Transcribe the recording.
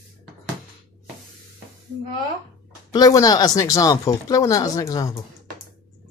No. Blow one out as an example. Blow one out as an example.